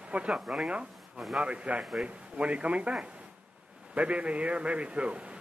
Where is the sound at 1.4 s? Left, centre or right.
Right.